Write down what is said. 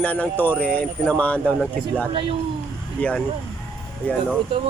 Na ng tore, tinamaan daw ng kidlat. Yan. Ayan, no.